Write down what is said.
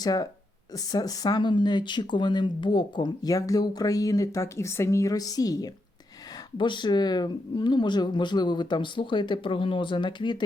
Самим неочікуваним боком, як для України, так і в самій Росії. Бо ж, ну, можливо, ви там слухаєте прогнози на квітень.